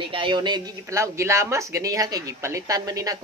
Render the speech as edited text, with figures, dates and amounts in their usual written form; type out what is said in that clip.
Kayo ni gilamas ganiha kay gipalitan man ni nako.